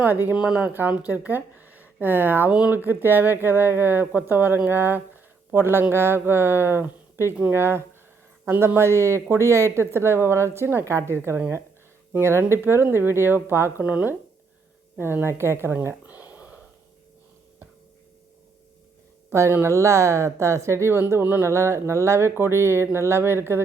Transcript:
அதிகமாக நான் காமிச்சிருக்கேன். அவங்களுக்கு தேவைக்கிற கொத்தவரங்காய், புடலங்காய், பீர்க்கங்காய் அந்த மாதிரி கொடி ஐட்டத்தில் வளர்ச்சி நான் காட்டியிருக்கிறேங்க. நீங்கள் ரெண்டு பேரும் இந்த வீடியோவை பார்க்கணுன்னு நான் கேட்குறேங்க. பாருங்கள், நல்லா செடி வந்து இன்னும் நல்லாவே கொடி நல்லாவே இருக்குது.